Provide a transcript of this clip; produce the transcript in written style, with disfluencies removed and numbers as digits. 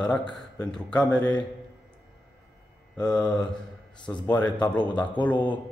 Rack pentru camere, să zboare tabloul de acolo.